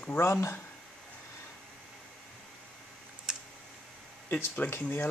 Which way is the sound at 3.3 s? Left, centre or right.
Centre.